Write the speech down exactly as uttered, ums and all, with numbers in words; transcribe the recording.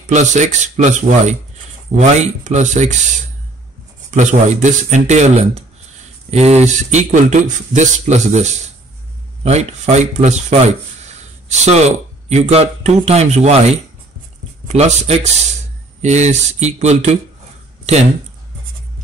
Plus x plus y, y plus x plus y, this entire length is equal to this plus this, right? five plus five. So you got two times y plus x is equal to ten.